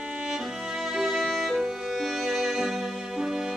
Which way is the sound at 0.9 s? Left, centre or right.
Centre.